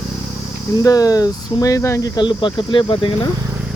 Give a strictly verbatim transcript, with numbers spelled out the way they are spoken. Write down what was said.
இந்த சுமைதாங்கி கல் பக்கத்துலேயே பார்த்தீங்கன்னா.